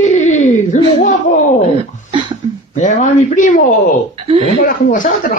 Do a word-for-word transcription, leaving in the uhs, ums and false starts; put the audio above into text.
¡Soy muy guapo! Me llama mi primo. ¡Cómo mola con vosotros!